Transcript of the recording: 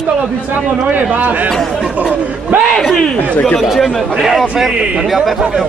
Lo diciamo noi e basta. Baby! Abbiamo aperto.